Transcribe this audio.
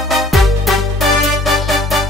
(no speech)